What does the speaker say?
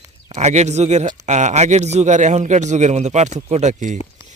আগের যুগ আর এখনকার যুগের মধ্যে পার্থক্যটা কি?